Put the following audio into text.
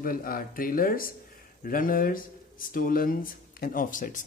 Are trailers, runners, stolons and offsets.